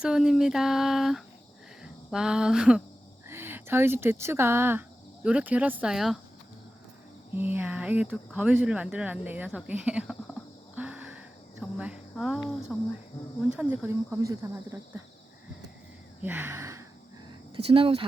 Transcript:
소은입니다. 와우, 저희 집 대추가 요렇게 열었어요. 이야, 이게 또 거미줄을 만들어 놨네, 이 녀석이. 정말, 아, 정말 온천지 거미줄 다 만들었다. 이야, 대추나무 다.